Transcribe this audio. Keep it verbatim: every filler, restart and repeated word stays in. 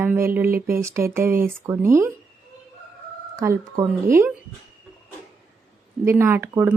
వెల్లుల్లి పేస్ట్ అయితే వేసుకొని కలుపుకోండి. ఇది నాటుకోడి.